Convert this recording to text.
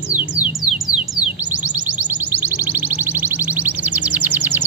(no speech)